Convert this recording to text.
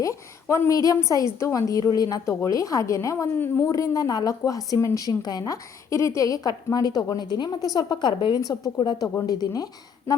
ಒಂದು ಮೀಡಿಯಮ್ ಸೈಜ್ದು ಒಂದು ಈರುಳ್ಳಿನ ತೊಗೊಳ್ಳಿ. ಹಾಗೆಯೇ ಒಂದು 3ರಿಂದ 4 ಹಸಿಮೆಣ್ಸಿನ್ಕಾಯಿನ ಈ ರೀತಿಯಾಗಿ ಕಟ್ ಮಾಡಿ ತೊಗೊಂಡಿದ್ದೀನಿ. ಮತ್ತು ಸ್ವಲ್ಪ ಕರ್ಬೇವಿನ ಸೊಪ್ಪು ಕೂಡ ತೊಗೊಂಡಿದ್ದೀನಿ. ನಮ್ಮ.